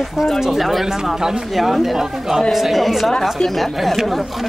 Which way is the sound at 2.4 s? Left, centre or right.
Centre.